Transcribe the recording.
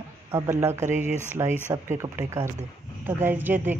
अब अल्लाह करे ये सिलाई सबके कपड़े कर दे। तो गाइस ये देख।